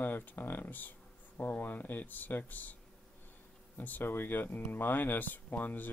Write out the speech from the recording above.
5 times 4186, and so we get minus 10.